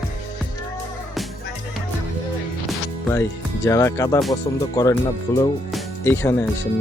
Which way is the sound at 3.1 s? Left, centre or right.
Centre.